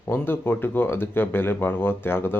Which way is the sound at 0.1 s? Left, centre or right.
Left.